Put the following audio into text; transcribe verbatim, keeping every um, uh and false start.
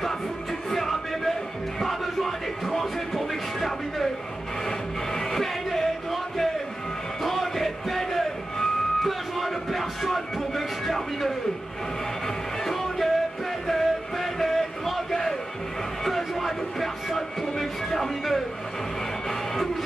Pas foutu de faire un bébé, pas besoin d'étrangers pour m'exterminer. Pédé, drogué, drogué, pédé, besoin de personne pour m'exterminer. Drogué, pédé, pédé, drogué, besoin de personne pour m'exterminer.